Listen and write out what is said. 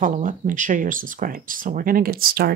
Follow up, make sure you're subscribed. So we're going to get started.